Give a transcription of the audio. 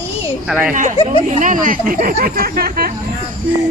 อะไร ลงอยู่นั่นแหละ